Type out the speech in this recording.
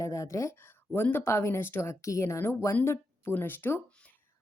ಅದಾದರೆ ಒಂದು ಪಾವಿನಷ್ಟು ಅಕ್ಕಿಗೆ ನಾನು 1 ಸ್ಪೂನಷ್ಟು.